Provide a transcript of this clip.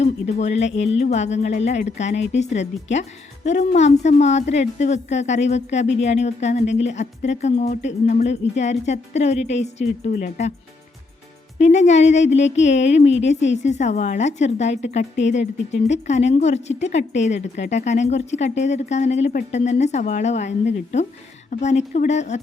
ഇതുപോലുള്ള എല്ലു ഭാഗങ്ങളെല്ലാം എടുക്കാനായിട്ട് ശ്രദ്ധിക്കുക. വെറും മാംസം മാത്രം എടുത്ത് വെക്കുക, കറി വെക്കുക, ബിരിയാണി വെക്കുക എന്നുണ്ടെങ്കിൽ അത്രക്കങ്ങോട്ട് നമ്മൾ വിചാരിച്ച അത്ര ഒരു ടേസ്റ്റ് കിട്ടൂല കേട്ടോ. പിന്നെ ഞാനിത് ഇതിലേക്ക് 7 മീഡിയം സൈസ് സവാള ചെറുതായിട്ട് കട്ട് ചെയ്തെടുത്തിട്ടുണ്ട്. കനം കുറച്ചിട്ട് കട്ട് ചെയ്തെടുക്കുക കേട്ടോ. കനം കുറച്ച് കട്ട് ചെയ്തെടുക്കുകയെന്നുണ്ടെങ്കിൽ പെട്ടെന്ന് തന്നെ സവാള വഴന്ന് കിട്ടും. അപ്പോൾ എനിക്കിവിടെ